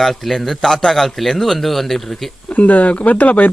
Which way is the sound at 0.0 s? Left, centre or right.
Centre.